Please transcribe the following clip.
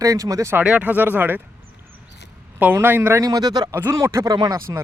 ट्रेंचमध्ये 8,500 झाड आहेत. पवना इंद्रायणीमध्ये तर अजून मोठं प्रमाण असणार.